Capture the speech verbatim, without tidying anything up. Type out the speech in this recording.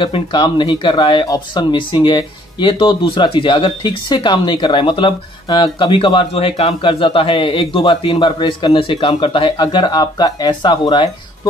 Fingerprint काम नहीं कर रहा है, ऑप्शन मिसिंग है, ये तो दूसरा चीज है। अगर ठीक से काम नहीं कर रहा है, मतलब कभी कभार जो है काम कर जाता है, एक दो बार तीन बार प्रेस करने से काम करता है, अगर आपका ऐसा हो रहा है तो।